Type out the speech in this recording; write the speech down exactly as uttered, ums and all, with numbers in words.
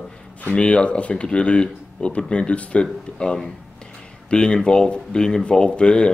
For me, I, I think it really will put me in good stead, um, being involved, being involved there.